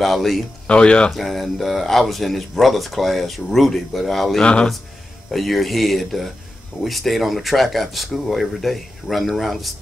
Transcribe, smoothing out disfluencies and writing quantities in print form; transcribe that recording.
Ali. Oh, yeah. And I was in his brother's class, Rudy, but Ali was a year ahead. We stayed on the track after school every day, running around.